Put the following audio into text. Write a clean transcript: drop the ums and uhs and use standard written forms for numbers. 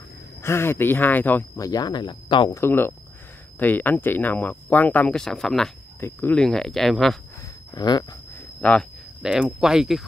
2,2 tỷ thôi, mà giá này là còn thương lượng. Thì anh chị nào mà quan tâm cái sản phẩm này thì cứ liên hệ cho em ha. Đó. Rồi để em quay cái.